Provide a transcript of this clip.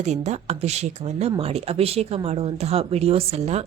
ಅಭಿಷೇಕವನ್ನು ಮಾಡಿ. ಅಭಿಷೇಕ ಮಾಡುವಂತಹ ವಿಡಿಯೋಸ್ ಎಲ್ಲ.